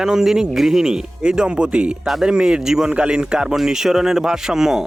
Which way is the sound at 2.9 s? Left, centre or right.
Right.